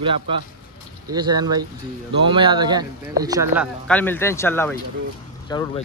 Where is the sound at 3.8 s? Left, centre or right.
Centre.